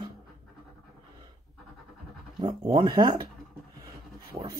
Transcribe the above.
Well, one hat for